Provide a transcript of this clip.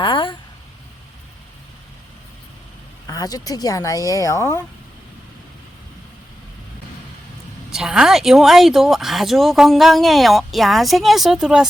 아주 특이한 아이예요. 자, 요 아이도 아주 건강해요. 야생에서 들어왔어요.